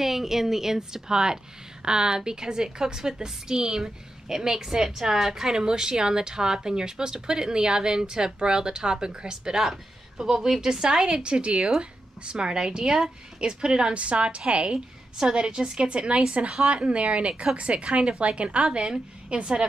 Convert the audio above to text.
In the Instapot, because it cooks with the steam, it makes it kind of mushy on the top, and you're supposed to put it in the oven to broil the top and crisp it up. But what we've decided to do, smart idea, is put it on saute so that it just gets it nice and hot in there, and it cooks it kind of like an oven instead of